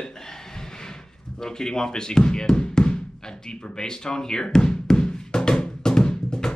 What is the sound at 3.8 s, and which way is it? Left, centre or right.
Music, left.